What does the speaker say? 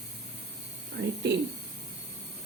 आणि 3.